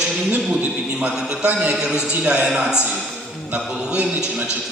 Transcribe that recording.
Що він не буде піднімати питання, яке розділяє націю на половини чи на четвертини.